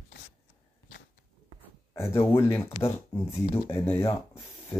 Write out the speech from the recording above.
هذا هو اللي نقدر نزيدو انايا. في.